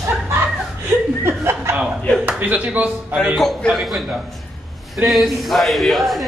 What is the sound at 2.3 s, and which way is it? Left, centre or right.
Speech, right.